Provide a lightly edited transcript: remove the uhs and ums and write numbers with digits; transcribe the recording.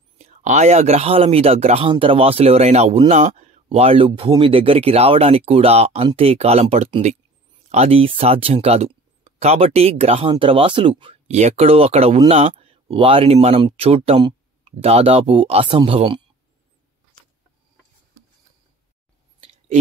ఆయా గ్రహాల మీద గ్రహాంతర వాసులెవరైనా ఉన్నా వాళ్ళు భూమి దగ్గరికి రావడానికి కూడా అంతే కాలం పడుతుంది. అది సాధ్యం కాదు. కాబట్టి గ్రహాంతర వాసులు ఎక్కడో అక్కడ ఉన్నా వారిని మనం చూడటం దాదాపు అసంభవం.